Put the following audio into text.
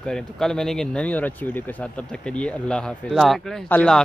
करें। तो कल मिलेंगे नई और अच्छी वीडियो के साथ, तब तक के लिए अल्लाह हाफिज़। अल्लाह।